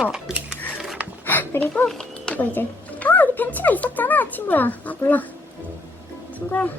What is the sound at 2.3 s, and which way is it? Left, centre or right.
Music, left.